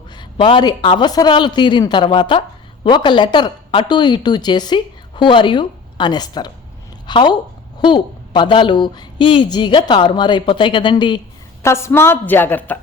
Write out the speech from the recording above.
వారి అవసరాలు తీరిన తర్వాత ఒక లెటర్ అటు ఇటు చేసి who are you అనేస్తారు. How, who పదాలు ఈజీగా తారుమారైపోతాయి కదండి. తస్మాత్ జాగ్రత్త.